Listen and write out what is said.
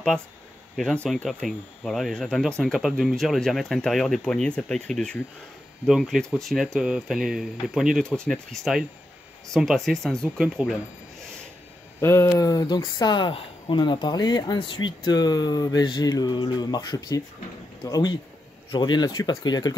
Passe. Les gens sont incapables, enfin, voilà, les vendeurs sont incapables de nous dire le diamètre intérieur des poignées, c'est pas écrit dessus. Donc les trottinettes, enfin les poignées de trottinettes freestyle sont passées sans aucun problème. Donc ça, on en a parlé. Ensuite, j'ai le marchepied. Ah oui, je reviens là-dessus parce qu'il y a quelques